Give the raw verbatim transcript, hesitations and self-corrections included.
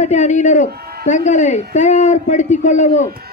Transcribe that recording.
அணியினரும் தங்களை தயார்படுத்திக் கொள்ளவும்.